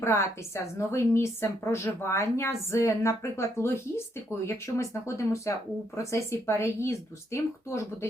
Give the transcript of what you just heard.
Братися з новим місцем проживання, з, наприклад, логістикою, якщо ми знаходимося у процесі переїзду, з тим, хто ж буде.